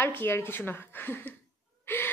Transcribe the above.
আর কি, আর কিছু না।